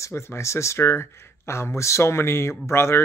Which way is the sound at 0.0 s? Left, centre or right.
Left.